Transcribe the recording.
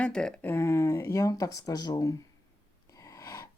Знаєте, я вам так скажу.